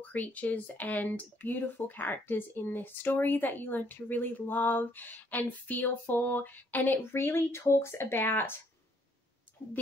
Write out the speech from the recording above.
Creatures and beautiful characters in this story that you learn to really love and feel for, and it really talks about